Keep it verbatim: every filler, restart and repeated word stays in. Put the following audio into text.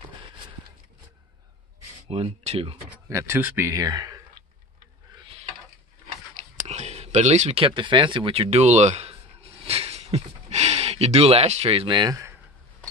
One, two. I got two speed here. But at least we kept it fancy with your dual, uh, your dual ashtrays, man.